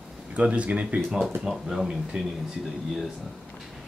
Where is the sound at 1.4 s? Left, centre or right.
Centre.